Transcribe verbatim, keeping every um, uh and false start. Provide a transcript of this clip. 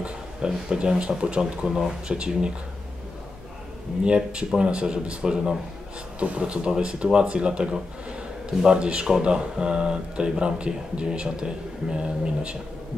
Tak jak powiedziałem już na początku, no, przeciwnik nie przypomina sobie, żeby stworzył nam stuprocentowej sytuacji, dlatego tym bardziej szkoda tej bramki w dziewięćdziesiątej minucie.